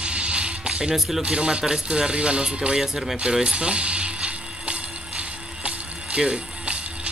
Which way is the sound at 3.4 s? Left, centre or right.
Right.